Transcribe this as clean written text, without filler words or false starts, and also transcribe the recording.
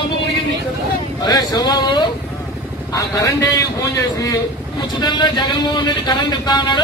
మునిగింది. అరే శివబాబు, ఆ కరెంట్ ఫోన్ చేసి ఉచితంగా జగన్మోహన్ రెడ్డి కరెంట్ ఇస్తా అన్నాడు.